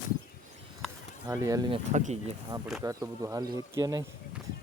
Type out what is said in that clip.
હાલી હાલીને થાકી ગયા આપણે, તો આટલું બધું હાલી શકીએ નહીં.